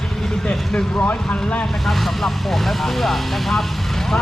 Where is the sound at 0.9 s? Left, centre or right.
Left.